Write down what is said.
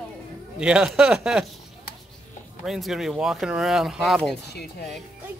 Yeah. Rain's going to be walking around hobbled. Shoe tag.